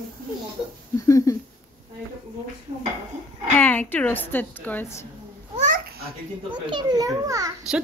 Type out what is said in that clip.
হ্যাঁ, একটু রোস্টেড করেছে। আগে কিন্তু।